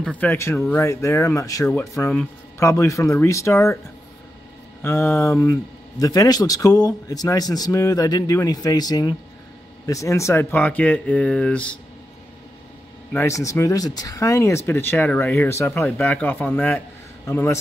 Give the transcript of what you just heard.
Imperfection right there. I'm not sure what from, probably from the restart. The finish looks cool. It's nice and smooth. I didn't do any facing. This inside pocket is nice and smooth. There's a tiniest bit of chatter right here, so I'll probably back off on that unless